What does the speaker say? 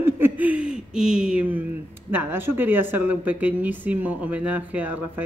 Y nada, yo quería hacerle un pequeñísimo homenaje a Rafael.